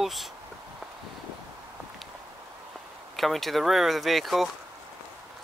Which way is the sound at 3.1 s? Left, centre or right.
Centre.